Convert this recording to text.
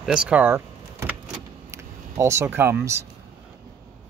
This car also comes